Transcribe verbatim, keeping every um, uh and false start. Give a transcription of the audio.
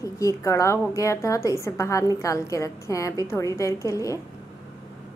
ये कड़ा हो गया था तो इसे बाहर निकाल के रखे हैं अभी थोड़ी देर के लिए।